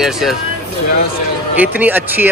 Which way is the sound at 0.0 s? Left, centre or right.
Centre.